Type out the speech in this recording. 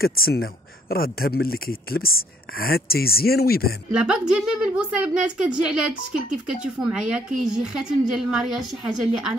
كتسناو؟ راه الذهب ملي كيتلبس عاد تيزيان ويبان. La bague ديالنا ملبوسه البنات كتجي على هذا الشكل كيف كتشوفوا معايا، كيجي خاتم ديال ال mariage، شي حاجة اللي.